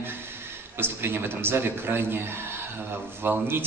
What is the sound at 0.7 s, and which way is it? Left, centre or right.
A man's voice, right.